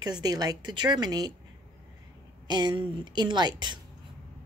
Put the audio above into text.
Because they like to germinate and in light.